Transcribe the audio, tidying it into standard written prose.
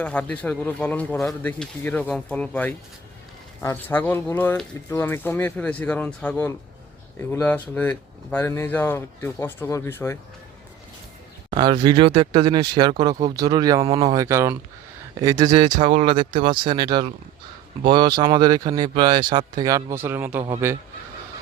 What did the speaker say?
হাড্ডিসার গরু পালন করার, দেখি কী রকম ফল পাই। আর ছাগলগুলো একটু আমি কমিয়ে ফেলেছি, কারণ ছাগল এগুলো আসলে বাইরে নিয়ে যাওয়া একটু কষ্টকর বিষয়। আর ভিডিওতে একটা জিনিস শেয়ার করা খুব জরুরি আমার মনে হয়, কারণ এই যে যে ছাগলটা দেখতে পাচ্ছেন এটার বয়স আমাদের এখানে প্রায় 7 থেকে 8 বছরের মতো হবে।